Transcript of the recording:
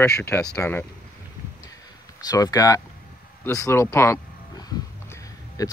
Pressure test on it. So I've got this little pump. It's